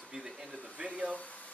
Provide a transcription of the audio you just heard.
To be the end of the video.